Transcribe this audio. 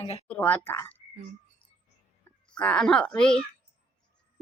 रहता। कान्ह रे।